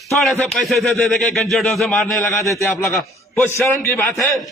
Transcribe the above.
थोड़े से पैसे से दे दे के गंजेड़ों से मारने लगा देते आप लोग। बहुत शर्म की बात है।